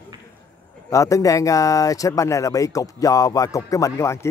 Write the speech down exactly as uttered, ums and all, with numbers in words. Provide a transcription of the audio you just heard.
À, Tuấn Đen uh, set banh này là bị cục giò và cục cái mình các bạn. Chỉ.